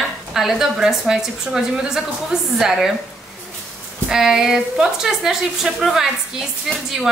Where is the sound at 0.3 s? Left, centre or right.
Centre.